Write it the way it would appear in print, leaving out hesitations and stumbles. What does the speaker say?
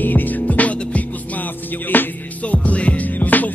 Through other people's minds to your ears, so clear. You supposed